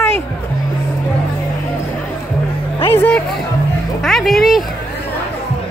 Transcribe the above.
Hi. Isaac. Hi, baby.